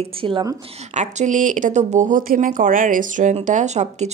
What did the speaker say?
দেখছিলাম। অ্যাকচুয়ালি এটা তো বোহো থিমে করা রেস্টুরেন্টটা, সব কিছু।